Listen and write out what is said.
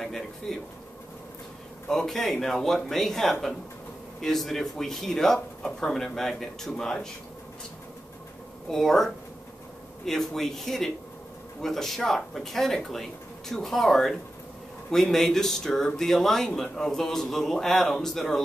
Magnetic field. Okay, now what may happen is that if we heat up a permanent magnet too much, or if we hit it with a shock mechanically too hard, we may disturb the alignment of those little atoms that are